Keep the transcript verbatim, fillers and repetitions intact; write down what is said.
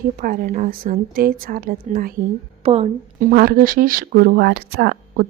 पारणं असन ते चालत नाही. पण मार्गशीर्ष गुरुवारचा.